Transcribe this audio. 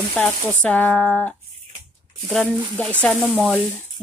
Punta ako sa Grand Gaisano Mall.